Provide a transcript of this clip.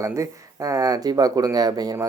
வந்து தீபா கொடுங்க அப்படிங்கிற மாதிரி.